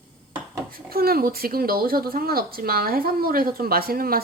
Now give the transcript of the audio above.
스프는 뭐 지금 넣으셔도 상관없지만 해산물에서 좀 맛있는 맛이